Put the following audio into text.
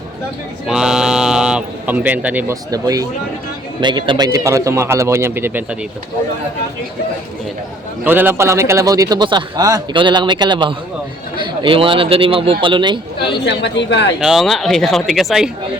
Mga pambenta ni Boss The Boy. May kita 20 pa rin itong mga kalabaw niya binibenta dito. Ayan. Ikaw na lang pala may kalabaw dito, boss ah. Ha? Ikaw na lang may kalabaw. Yung mga nandun yung mga bupalo na eh. Isang matibay. Oo nga, may nakatigas ay.